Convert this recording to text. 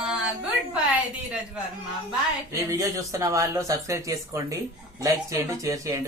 Good bye Dheeraj Varma, bye. ఈ video చూస్తున్న వాళ్ళు సబ్స్క్రైబ్ చేసుకోండి, లైక్ చేయండి, షేర్ చేయండి.